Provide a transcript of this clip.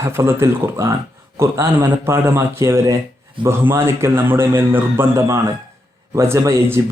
ഹഫളത്തിൽ ഖുർആൻ, ഖുർആൻ മനഃപ്പാഠമാക്കിയവരെ ബഹുമാനിക്കൽ നമ്മുടെ മേൽ നിർബന്ധമാണ്. വജബ യജിബ്.